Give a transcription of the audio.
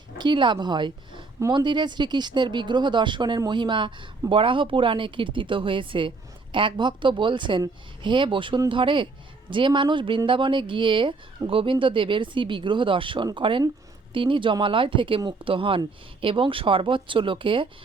কী লাভ হয়? মন্দিরে শ্রীকৃষ্ণের বিগ্রহ দর্শনের মহিমা বরাহ পুরাণে কীর্তিত হয়েছে। এক ভক্ত বলছেন, হে বসুন্ধরে, যে মানুষ বৃন্দাবনে গিয়ে গোবিন্দদেবের শ্রী বিগ্রহ দর্শন করেন তিনি যমালয় থেকে মুক্ত হন এবং সর্বোচ্চ লোকে।